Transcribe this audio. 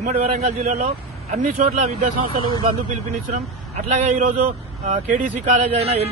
ఉమ్మడి వరంగల్ జిల్లాలో అన్ని చోట్ల విద్యా సంస్థలు బంద్ పిలుపునిచ్చినాం. అట్లాగే ఈరోజు కేడీసీ కాలేజ్ అయినా,